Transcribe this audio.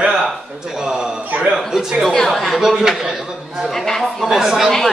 这个有几个我都是两个名字了。那么三。